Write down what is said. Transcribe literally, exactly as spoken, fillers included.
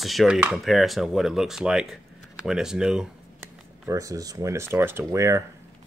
To show you a comparison of what it looks like when it's new versus when it starts to wear.